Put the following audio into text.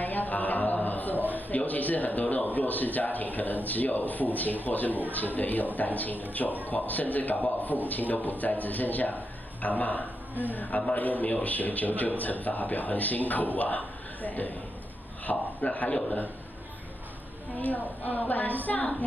要努力的工作。尤其是很多那种弱势家庭，可能只有父亲或是母亲的一种单亲的状况，甚至搞不好父母亲都不在，只剩下阿嬷。阿嬷又没有学九九乘法表，很辛苦啊。对。好，那还有呢？还有晚上。